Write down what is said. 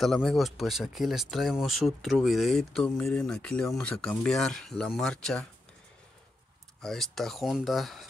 Tal amigos? Pues aquí les traemos otro videito. Miren, aquí le vamos a cambiar la marcha a esta Honda.